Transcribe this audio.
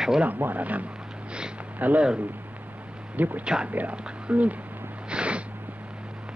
Hola ma ra nema. Allah yardım. Dîko çar bêraq. Amîn.